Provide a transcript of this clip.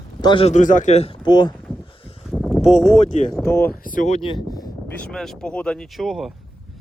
Також, друзяки, по погоді, то сьогодні більш-менш погода нічого.